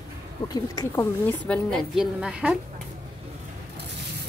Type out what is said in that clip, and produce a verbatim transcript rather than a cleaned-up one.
وكيف قلت لكم بالنسبة للنعت ديال المحل.